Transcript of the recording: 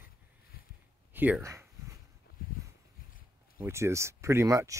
here, which is pretty much